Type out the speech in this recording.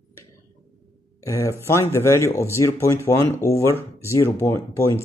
Find the value of 0.1 over 0.